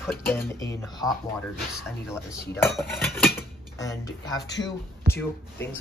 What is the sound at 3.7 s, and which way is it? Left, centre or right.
Speech, centre.